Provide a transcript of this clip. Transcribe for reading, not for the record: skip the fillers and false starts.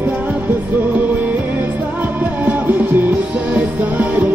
だってそういつだって人生最後。